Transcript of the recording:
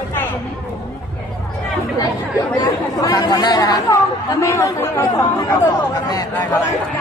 ทานก่อนได้นะครับ ครับแม่ได้ครับ